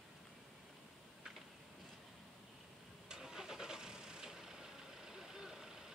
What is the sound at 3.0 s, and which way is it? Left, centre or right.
Vehicle, centre.